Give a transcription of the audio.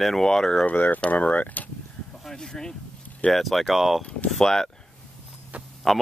In water over there, if I remember right. Behind the green? Yeah, it's like all flat.